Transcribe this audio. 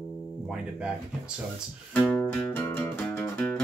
wind it back again. So it's.